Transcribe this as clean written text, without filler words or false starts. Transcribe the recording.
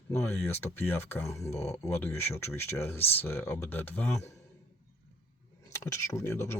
No i jest to pijawka, bo ładuje się oczywiście z OBD2. Chociaż równie dobrze.